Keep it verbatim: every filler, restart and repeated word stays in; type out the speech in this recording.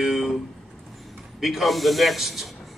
To become the next.